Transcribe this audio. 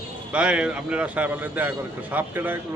ভাই আপনারা সাহেব দেখা করে, সাপ কেডা?